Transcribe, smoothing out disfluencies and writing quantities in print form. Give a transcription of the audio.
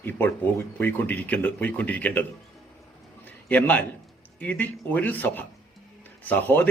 ഇപ്പോൾ പോയിക്കൊണ്ടിരിക്കേണ്ടത്. എന്നാൽ ഇതിൽ ഒരു സഭ സഹോദരി.